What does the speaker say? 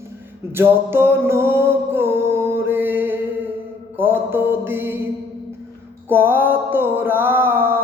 যত্ন করে কতদিন কত রাত।